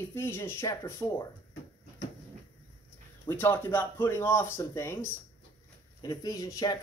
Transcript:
Ephesians chapter 4. We talked about putting off some things. In Ephesians chapter